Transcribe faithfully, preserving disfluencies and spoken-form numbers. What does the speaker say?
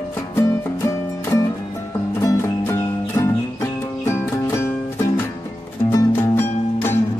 (no speech)